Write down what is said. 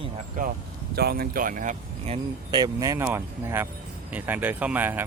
นี่ครับก็จองกันก่อนนะครับ งั้นเต็มแน่นอนนะครับนี่ทางเดินเข้ามาครับ